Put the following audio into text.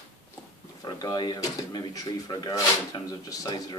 for a guy, I would say maybe 3 for a girl in terms of just size of the